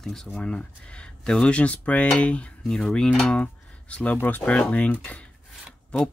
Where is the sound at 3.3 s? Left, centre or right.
Left.